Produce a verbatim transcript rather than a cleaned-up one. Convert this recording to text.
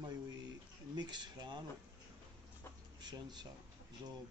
Imaju i miks hranu, pšenica, zob.